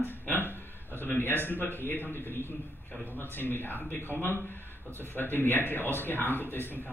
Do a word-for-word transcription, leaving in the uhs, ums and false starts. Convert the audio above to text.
Ja? Also beim ersten Paket haben die Griechen, glaube ich, hundertzehn Milliarden bekommen, hat sofort die Merkel ausgehandelt, deswegen kann